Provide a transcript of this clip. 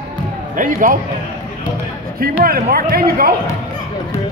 There you go. Keep running, Mark. There you go.